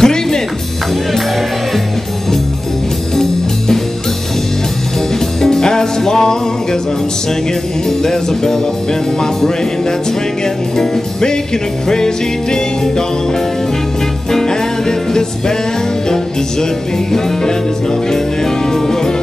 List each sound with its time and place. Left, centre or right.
0.0 s music: left
3.2 s music: centre
5.4 s music: centre
8.0 s music: centre
17.1 s music: left
18.7 s music: centre